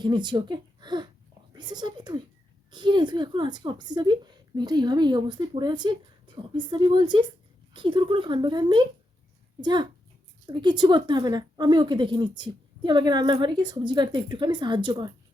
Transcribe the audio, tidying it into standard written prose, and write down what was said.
নিচ্ছি ওকে। হ্যাঁ, অফিসে যাবি তুই? কী রে, তুই এখন আজকে অফিসে যাবি? মেয়েটা এইভাবে এই অবস্থায় পড়ে আছে, তুই অফিস যাবি বলছিস? কি তোর কোনো কাণ্ডজ্ঞান নেই? যা, তোকে কিচ্ছু করতে হবে না, আমি ওকে দেখে নিচ্ছি। তুই আমাকে রান্নাঘরে গিয়ে সবজি কাটতে একটুখানি সাহায্য কর।